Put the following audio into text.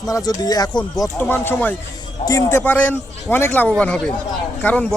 আপনারা যদি এখন বর্তমান সময় কিনতে পারেন অনেক লাভবান হবেন, কারণ।